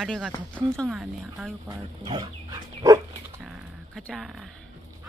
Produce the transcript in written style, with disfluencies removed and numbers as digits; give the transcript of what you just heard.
아래가 더 풍성하네. 아이고 아이고. 자, 가자.